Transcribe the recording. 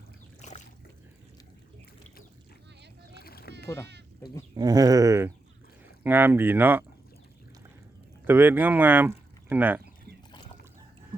พูดอ่ะ เออ งามดีเนาะ ตะเวนงามๆ นั่นน่ะ